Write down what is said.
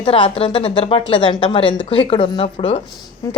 రాత్రంతా నిద్ర పట్టలేదంట మరి ఎందుకో ఇక్కడ ఉన్నప్పుడు. ఇంకా.